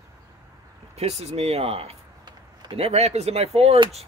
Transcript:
It pisses me off. It never happens in my forge.